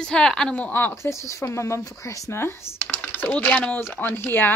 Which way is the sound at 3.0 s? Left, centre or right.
Left.